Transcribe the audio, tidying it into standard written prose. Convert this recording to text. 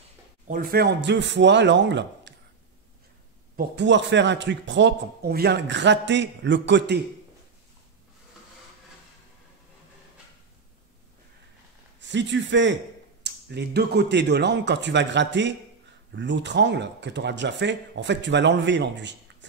On le fait en deux fois l'angle. Pour pouvoir faire un truc propre, on vient gratter le côté. Si tu fais les deux côtés de l'angle, quand tu vas gratter l'autre angle que tu auras déjà fait, en fait, tu vas l'enlever l'enduit.